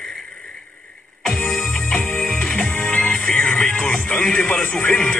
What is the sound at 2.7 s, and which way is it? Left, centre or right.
Music, left.